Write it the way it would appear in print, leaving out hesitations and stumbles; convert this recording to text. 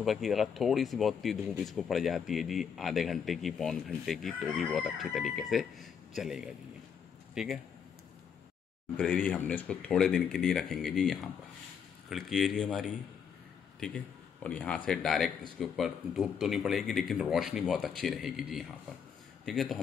सुबह की अगर थोड़ी सी बहुत ही धूप इसको पड़ जाती है जी, आधे घंटे की पौन घंटे की, तो भी बहुत अच्छे तरीके से चलेगा जी, ठीक है। टेम्परेरी हमने इसको थोड़े दिन के लिए रखेंगे जी। यहाँ पर खिड़की है जी हमारी, ठीक है, और यहाँ से डायरेक्ट इसके ऊपर धूप तो नहीं पड़ेगी लेकिन रोशनी बहुत अच्छी रहेगी जी यहाँ पर, ठीक है। तो हम।